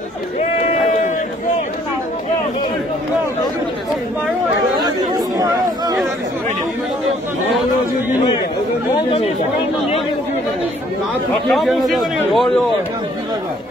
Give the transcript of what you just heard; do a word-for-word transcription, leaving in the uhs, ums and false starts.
Jo, jo.